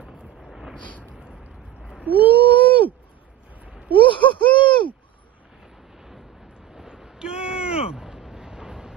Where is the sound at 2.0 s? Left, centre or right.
Right.